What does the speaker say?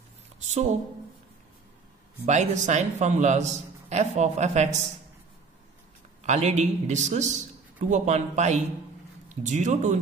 So by the sine formulas, f of fx already discussed, 2 upon pi 0 to